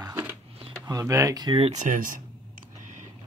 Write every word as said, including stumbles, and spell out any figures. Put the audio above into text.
On the back here it says